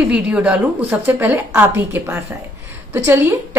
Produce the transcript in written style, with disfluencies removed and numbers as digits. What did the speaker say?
Video डालूं वो सबसे पहले आप ही के पास आए। तो चलिए।